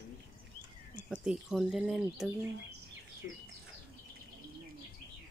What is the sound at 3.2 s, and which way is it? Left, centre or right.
Speech, left.